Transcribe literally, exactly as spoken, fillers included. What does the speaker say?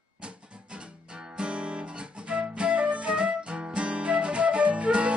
(no speech)